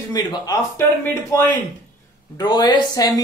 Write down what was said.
After mid point draw a semi.